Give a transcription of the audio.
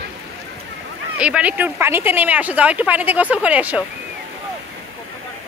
এইবার একটু পানিতে নেমে আসো, যাও একটু পানিতে গোসল করে এসো।